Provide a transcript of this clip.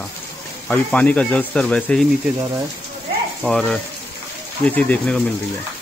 अभी पानी का जल स्तर वैसे ही नीचे जा रहा है और ये चीज़ देखने को मिल रही है।